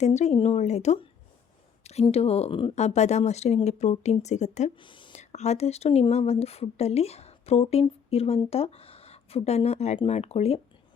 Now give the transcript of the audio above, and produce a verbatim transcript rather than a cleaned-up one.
ತಿಂದರೆ ಇನ್ನೂ ಒಳ್ಳೆಯದು. ಇಂಟು ಬಾದಾಮ್ ಅಷ್ಟೇ ನಿಮಗೆ ಪ್ರೋಟೀನ್ ಸಿಗುತ್ತೆ. ಆದಷ್ಟು ನಿಮ್ಮ ಒಂದು ಫುಡ್ಡಲ್ಲಿ ಪ್ರೋಟೀನ್ ಇರುವಂಥ ಫುಡ್ಡನ್ನು ಆ್ಯಡ್ ಮಾಡ್ಕೊಳ್ಳಿ.